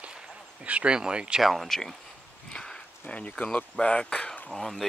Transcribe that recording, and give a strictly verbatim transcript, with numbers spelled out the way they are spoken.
Extremely challenging. And you can look back on the